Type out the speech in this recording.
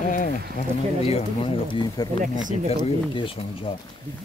Magari io non ero più in ferrovia, neanche in ferrovia, perché io sono già.